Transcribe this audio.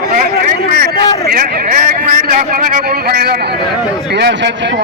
एक मिनिट, एक मिनिट, जास्त नका बोलू सगळेजण. PSH.